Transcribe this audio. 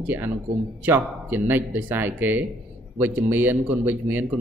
ជាអនុគមន៍ចុះជានិច្ចដោយសារអីគេវិជ្ជមានគុណវិជ្ជមានគុណ។